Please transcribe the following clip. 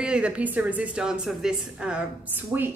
Really the piece de resistance of this sweet